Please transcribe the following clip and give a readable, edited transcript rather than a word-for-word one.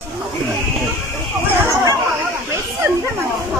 没事，你看嘛。